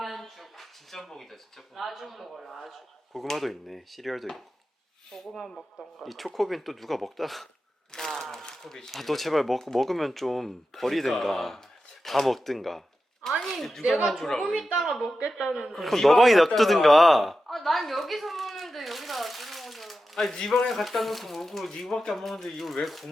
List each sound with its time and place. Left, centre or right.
0.0 s speech: centre
5.5 s speech: centre
6.0 s a woman's voice: centre